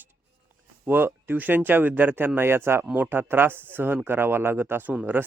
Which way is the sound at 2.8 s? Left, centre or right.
Right.